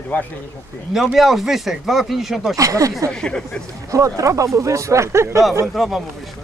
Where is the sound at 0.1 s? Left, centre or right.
Left.